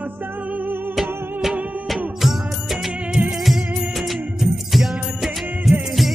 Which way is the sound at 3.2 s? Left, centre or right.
Right.